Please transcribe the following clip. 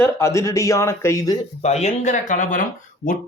அதிரடியான கைது, பயங்கர கலவரம்.